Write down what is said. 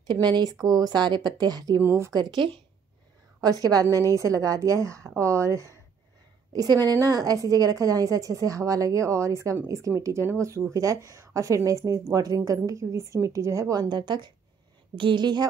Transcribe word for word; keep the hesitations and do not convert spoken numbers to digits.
फिर मैंने इसको सारे पत्ते रिमूव करके और उसके बाद मैंने इसे लगा दिया है। और इसे मैंने ना ऐसी जगह रखा जहाँ इसे अच्छे से हवा लगे और इसका इसकी मिट्टी जो है ना वो सूख जाए। और फिर मैं इसमें वाटरिंग करूँगी क्योंकि इसकी मिट्टी जो है वो अंदर तक गीली है।